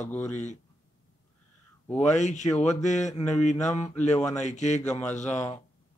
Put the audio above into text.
ګوري. وایي چې ودې نه وینم لیونی کېږمه زه.